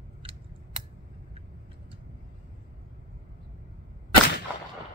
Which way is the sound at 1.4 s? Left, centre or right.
Right.